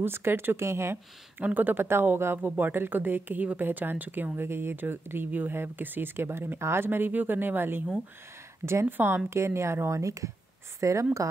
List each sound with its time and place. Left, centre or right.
0.0 s speech: right
1.4 s speech: right